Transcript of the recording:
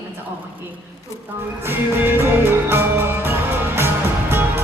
มันจะออกมาเอง ถูกต้อง ที่ไม่ได้ออก